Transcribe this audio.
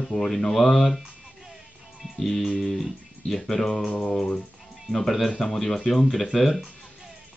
Por innovar y espero no perder esta motivación, crecer.